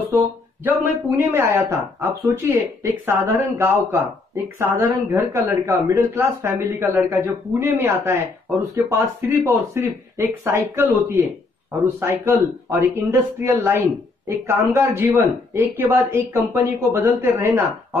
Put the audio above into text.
दोस्तों, जब मैं पुणे में आया था, आप सोचिए, एक साधारण गांव का, एक साधारण घर का लड़का, middle class family का लड़का जब पुणे में आता है और उसके पास सिर्फ और सिर्फ एक साइकिल होती है और उस साइकिल और एक इंडस्ट्रियल लाइन, एक कामगार जीवन, एक के बाद एक कंपनी को बदलते रहना।